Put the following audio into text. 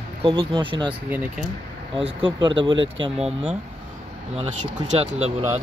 Cobalt mashinasi kelgan ekan. Hozir ko'plarda bo'layotgan muammo mana shu включатель da bo'ladi.